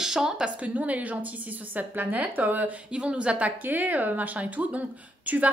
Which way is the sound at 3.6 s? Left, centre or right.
Right.